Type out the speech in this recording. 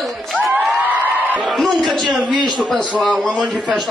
Noite. Nunca tinha visto, pessoal, uma manifestação.